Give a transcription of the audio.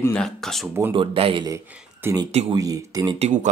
Na kasobon dɔ dayɛlɛ tenitigiw ye, tenitigiw ka.